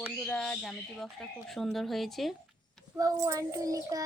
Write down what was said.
বন্ধুরা, জ্যামিতি বক্সটা খুব সুন্দর হয়েছে। 1 2 লিখা।